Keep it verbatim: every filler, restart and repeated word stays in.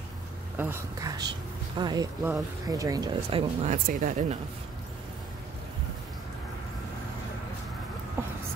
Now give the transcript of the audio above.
Oh gosh, I love hydrangeas. I will not say that enough. Oh,